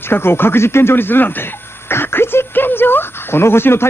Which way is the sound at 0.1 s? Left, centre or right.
Left.